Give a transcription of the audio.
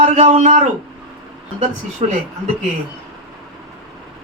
ఉన్నారు. అందరు శిష్యులే. అందుకే.